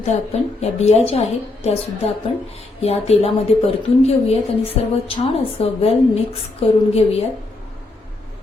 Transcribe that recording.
आपण या बिया ज्या आहेत त्यासुद्धा आपण या तेलामध्ये परतून घेऊयात आणि सर्व छान असं वेल मिक्स करून घेऊयात.